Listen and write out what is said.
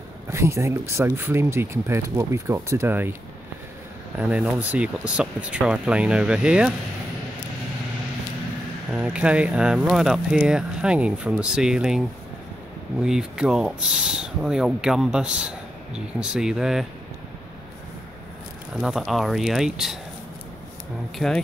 I mean, they look so flimsy compared to what we've got today. And then obviously you've got the Sopwith triplane over here. Okay, and right up here, hanging from the ceiling, we've got, well, the old Gumbus, as you can see there. Another RE8. Okay.